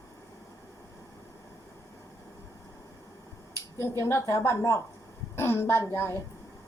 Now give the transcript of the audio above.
จริงๆแล้วแถวบ้านนอก บ้านยาย